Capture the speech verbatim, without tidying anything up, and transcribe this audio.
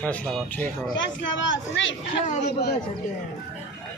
फैसलाबाद, ठीक है। फैसलाबाद नहीं।